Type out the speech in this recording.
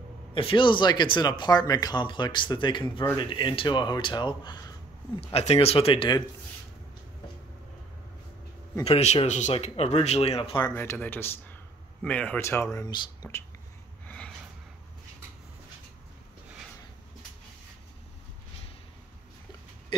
It feels like it's an apartment complex that they converted into a hotel. I think that's what they did. I'm pretty sure this was like originally an apartment and they just made it hotel rooms. Which